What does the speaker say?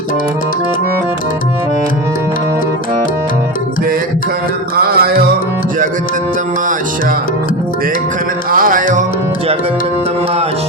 देखन आयो जगत तमाशा, देखन आयो जगत तमाशा।